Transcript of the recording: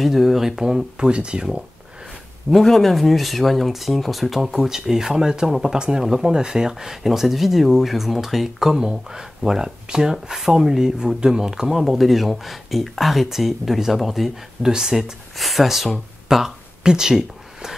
De répondre positivement. Bonjour et bienvenue, je suis Johann Yang-Ting, consultant, coach et formateur en développement personnel en développement d'affaires. Et dans cette vidéo, je vais vous montrer comment, voilà, bien formuler vos demandes, comment aborder les gens et arrêter de les aborder de cette façon par pitié.